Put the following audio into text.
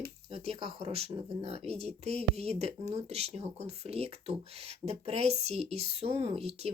от яка хороша новина, відійти від внутрішнього конфлікту, депресії і суму, які